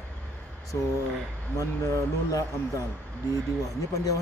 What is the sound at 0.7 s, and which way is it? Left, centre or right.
Speech, left.